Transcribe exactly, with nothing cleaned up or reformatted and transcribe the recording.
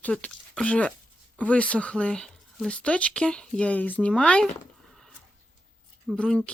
Тут вже висохли листочки, я їх знімаю. Бруньки.